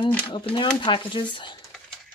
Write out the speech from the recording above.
Open their own packages.